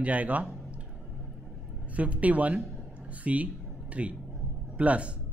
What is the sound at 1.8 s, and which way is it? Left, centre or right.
Speech, right.